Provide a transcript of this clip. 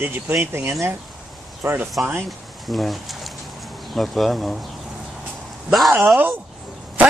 Did you put anything in there for her to find? No. Not that I know. Bo!